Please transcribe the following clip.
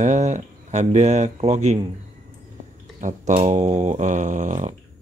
Ada clogging atau